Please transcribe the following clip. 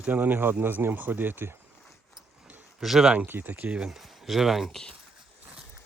Дитина не годна з ним ходити. Живенький такий він, живенький.